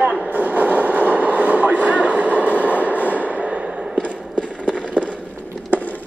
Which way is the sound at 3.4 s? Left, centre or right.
Centre.